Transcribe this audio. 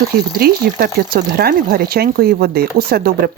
Сухих дріжджів та 500 грамів гаряченької води. Усе добре.